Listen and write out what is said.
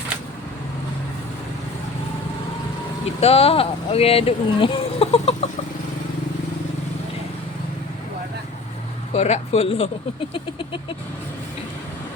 Kito ore duk rumoh. Korak polo.